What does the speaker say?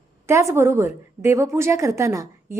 त्याचबरोबर देवपूजा करताना.